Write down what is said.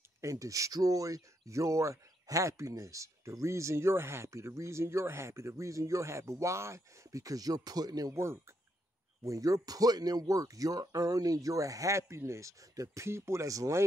And destroy your happiness. The reason you're happy, the reason you're happy, the reason you're happy. Why? Because you're putting in work. When you're putting in work, you're earning your happiness. The people that's laying